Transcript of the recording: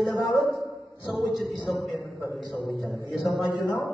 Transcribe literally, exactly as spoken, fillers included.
አገለባበጥ ሰዎች እንዲሰሙን የምንፈልግ ሰዎች አለ። እየሰማችሁ ነው።